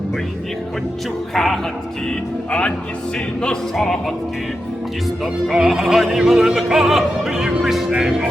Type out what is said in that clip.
Ой, не хочу хатки, ані сіножатки, ні ставка, ні млинка, і вишневого.